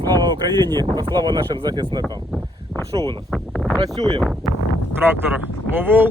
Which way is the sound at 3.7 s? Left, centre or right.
Centre.